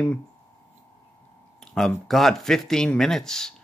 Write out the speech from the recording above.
God, 15 minutes.